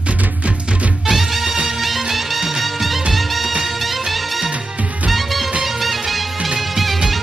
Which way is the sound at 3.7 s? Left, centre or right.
Centre.